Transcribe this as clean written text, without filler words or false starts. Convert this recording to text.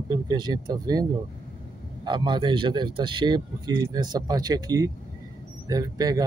Pelo que a gente está vendo, a maré já deve estar cheia, porque nessa parte aqui deve pegar.